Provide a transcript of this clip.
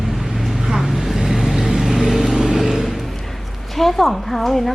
ค่ะ แค่สองเท้าเลยนะ